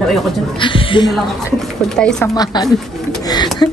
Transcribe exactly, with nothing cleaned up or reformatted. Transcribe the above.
Ayoko dyan. Doon na lang ako. Huwag tayo sa mahal.